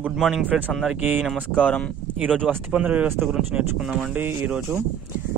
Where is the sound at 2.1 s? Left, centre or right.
Right.